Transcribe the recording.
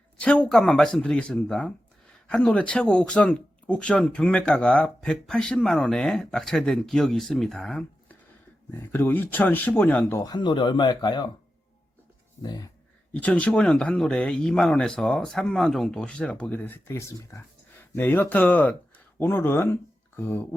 최고가만 말씀드리겠습니다. 한노래 최고 옥션 경매가가 180만원에 낙찰된 기억이 있습니다. 네, 그리고 2015년도 한노래 얼마일까요? 네, 2015년도 한노래 2만원에서 3만원 정도 시세가 보게 되겠습니다. 네, 이렇듯 오늘은 그